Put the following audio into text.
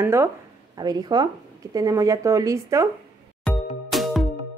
A ver, hijo, aquí tenemos ya todo listo.